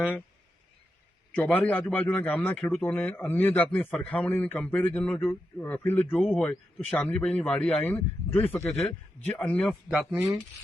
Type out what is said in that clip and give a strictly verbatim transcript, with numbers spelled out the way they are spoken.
ચોબારી આજુબાજુના ગામના ખેડૂતોને અન્ય જાતની સરખામણીની કમ્પેરિઝનનો જો ફિલ્ડ જોવું હોય તો શ્યામજીભાઈની વાડી આવીને જોઈ શકે છે, જે અન્ય જાતની.